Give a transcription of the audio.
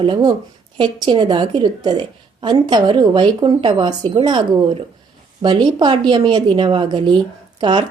ಫಲವು ಹೆಚ್ಚಿನದಾಗಿರುತ್ತದೆ. ಅಂಥವರು ವೈಕುಂಠವಾಸಿಗಳಾಗುವರು. ಬಲಿಪಾಡ್ಯಮಿಯ ದಿನವಾಗಲಿ,